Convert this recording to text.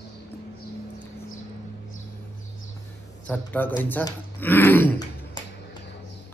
चट्ट गइन्छ।